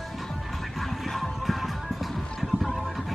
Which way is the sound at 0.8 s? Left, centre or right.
Centre.